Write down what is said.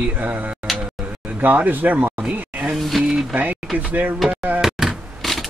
God is their money, and the bank is their.